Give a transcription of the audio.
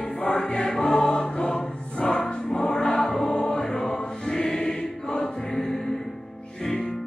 Folk er våt og svartmåla hår og skikk og tru. Skikk.